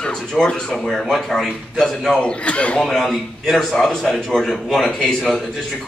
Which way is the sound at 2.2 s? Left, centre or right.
Left.